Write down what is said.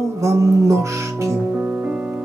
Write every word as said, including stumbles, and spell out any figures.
Вам ножки.